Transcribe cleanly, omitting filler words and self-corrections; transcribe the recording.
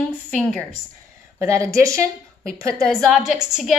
Fingers. With that addition, we put those objects together.